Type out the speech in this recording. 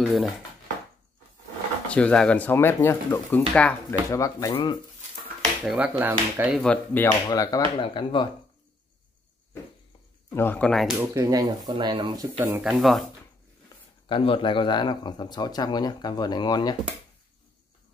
Rồi này, chiều dài gần 6 mét nhá, độ cứng cao để cho bác đánh, để các bác làm cái vợt bèo hoặc là các bác làm cán vợt. Rồi con này thì ok nhanh rồi, con này là một chiếc cần cán vợt. Cán vợt này có giá là khoảng tầm 600 thôi nhá, cán vợt này ngon nhá.